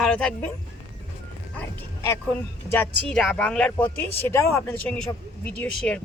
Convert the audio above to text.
ভালো থাকবেন। আর কি, এখন যাচ্ছি বাংলার পথে, সেটাও আপনাদের সঙ্গে সব ভিডিও শেয়ার।